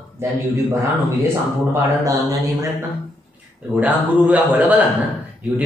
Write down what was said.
දැන් YouTube හරහා නොමිලේ සම්පූර්ණ පාඩම් දාන්න යන්නේ එහෙම නැත්නම්. ගොඩාක් ගුරුවරු හොයලා බලන්න. YouTube.